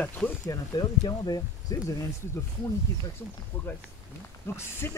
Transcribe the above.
Qui est à l'intérieur du camembert. Vous savez, vous avez une espèce de front de liquéfaction qui progresse. Donc c'est de